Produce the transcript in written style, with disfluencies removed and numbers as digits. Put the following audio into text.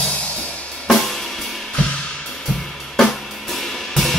(no speech)